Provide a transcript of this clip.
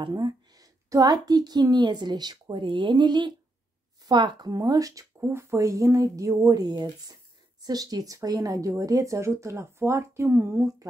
Toate chinezele și coreenele fac măști cu făină de orez. Să știți, făina de orez ajută la foarte mult.